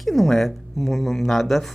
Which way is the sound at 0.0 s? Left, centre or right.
Centre.